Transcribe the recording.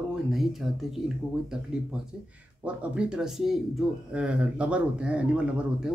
वो नहीं चाहते कि इनको कोई तकलीफ पहुँचे और अपनी तरह से जो लवर होते हैं, एनिमल लवर होते हैं।